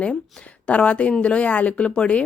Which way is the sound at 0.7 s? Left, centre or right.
Left.